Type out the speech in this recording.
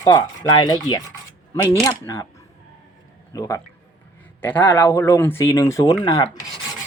ก็รายละเอียดไม่เนียบนะครับ ดูครับ แต่ถ้าเราลง 410 นะครับ